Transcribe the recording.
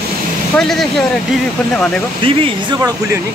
कहिलेदेखि अरे डिबी खुल्ने भनेको? डिबी हिजोबाट खुल्यो नि।